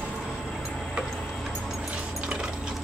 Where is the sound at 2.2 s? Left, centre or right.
Centre.